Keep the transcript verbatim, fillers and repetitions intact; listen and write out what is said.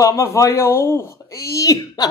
Allemaal van je hol.